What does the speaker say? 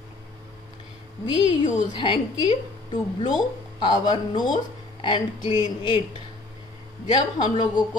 We use hanky to blow our nose and clean it. जब हम लोगों को